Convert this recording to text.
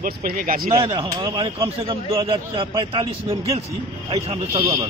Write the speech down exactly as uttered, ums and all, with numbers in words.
वर्ष पहिने गाछी? नहीं नहीं, हाँ, कम से कम दू हजार पैंतालीस में हम गेल छी एहिठाम से चरुआ।